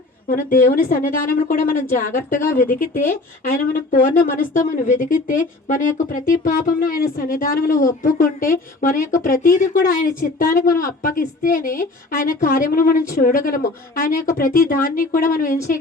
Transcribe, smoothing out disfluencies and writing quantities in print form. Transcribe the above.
మన దేవుని సన్నిధానంలో కూడా మనం జాగ్రత్తగా వెదికితే, ఆయన మన పూర్ణ మనసుతో మనం వెదికితే, మన యొక్క ప్రతి పాపంలో ఆయన సన్నిధానంలో ఒప్పుకుంటే, మన యొక్క ప్రతీది కూడా ఆయన చిత్తానికి మనం అప్పగిస్తేనే ఆయన కార్యమును మనం చూడగలము. ఆయన యొక్క ప్రతి దాన్ని కూడా మనం ఏం చేయగలము?